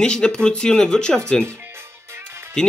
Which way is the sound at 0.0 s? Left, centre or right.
Centre.